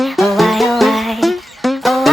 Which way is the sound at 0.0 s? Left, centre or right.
Centre.